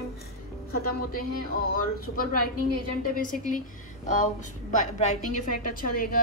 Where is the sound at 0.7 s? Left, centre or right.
Left.